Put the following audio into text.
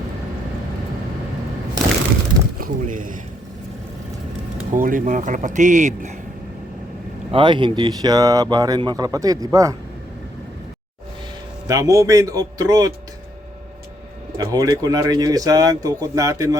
Huli. Huli, mga kalapatid. Ay, hindi siya Bahrain, mga kalapatid. Iba. The moment of truth. Nahuli ko na rin yung isang tukod natin.